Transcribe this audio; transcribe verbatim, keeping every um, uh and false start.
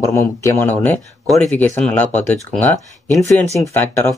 ரொம்ப முக்கியமான ஒன்று. கோடிஃபிகேஷன் நல்லா பார்த்து வச்சுக்கோங்க. Influencing factor of.